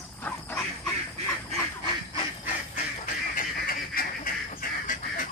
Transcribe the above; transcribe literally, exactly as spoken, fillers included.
(no speech)